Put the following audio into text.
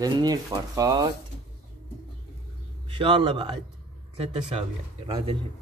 ذني الفرخات ان شاء الله بعد 3 أسابيع يراد لهم.